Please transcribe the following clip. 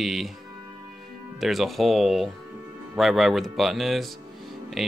There's a hole right where the button is, and